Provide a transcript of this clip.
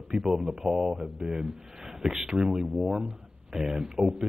People of Nepal have been extremely warm and open.